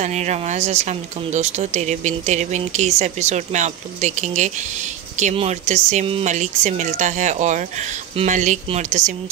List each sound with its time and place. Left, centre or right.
0.0 s speech: right